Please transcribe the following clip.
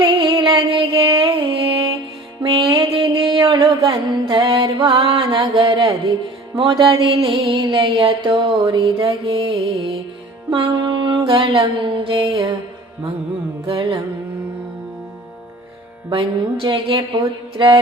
ಲೀಲನಿಗೆ ಮೇದಿನಿಯೊಳು ಗಂಧರ್ವಾನಗರದಿ ಮೊದದಿ ಲೀಲೆಯ ತೋರಿದಗೆ ಮಂಗಳಂ ಜಯ ಮಂಗಳಂ. ಬಂಜೆಗೆ ಪುತ್ರ.